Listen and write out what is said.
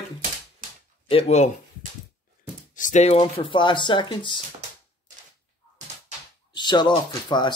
It will stay on for 5 seconds, shut off for 5